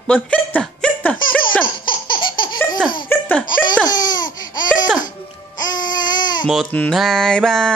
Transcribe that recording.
4, hít thở, hít thở, hít thở, hít thở, hít thở, hít thở, hít thở. 1, 2, 3.